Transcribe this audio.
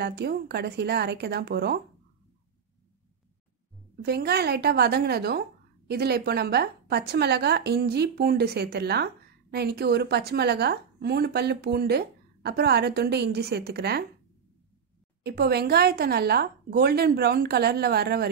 எல்லாத்தையும் கடைசியில் அரைக்க தான் போகிறோம். வெங்காயம் லைட்டாக வதங்கினதும் இதில் இப்போ நம்ம பச்சை மிளகா, இஞ்சி, பூண்டு சேர்த்துடலாம். நான் இன்றைக்கி ஒரு பச்சை மிளகா, 3 பல்லு பூண்டு, அப்புறம் அரை துண்டு இஞ்சி சேர்த்துக்கிறேன். இப்போ வெங்காயத்தை நல்லா கோல்டன் ப்ரௌன் கலரில் வர்ற வரைக்கும்.